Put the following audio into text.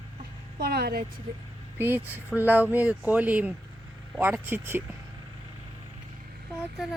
போன வர வச்சுது. பீச் ஃபுல்லாகவுமே கோழி உடச்சிச்சு. பார்த்தா.